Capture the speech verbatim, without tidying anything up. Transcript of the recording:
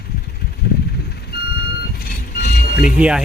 आणि ही आहे.